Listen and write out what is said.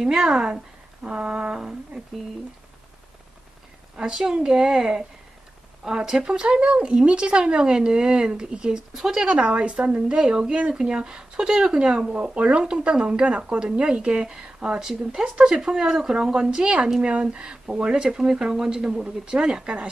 보시면 여기 아쉬운 게 제품 설명, 이미지 설명에는 이게 소재가 나와 있었는데 여기에는 그냥 소재를 그냥 뭐 얼렁뚱땅 넘겨놨거든요. 이게 지금 테스터 제품이어서 그런 건지 아니면 뭐 원래 제품이 그런 건지는 모르겠지만 약간.